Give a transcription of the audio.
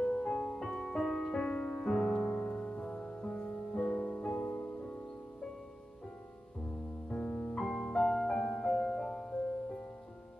(no speech)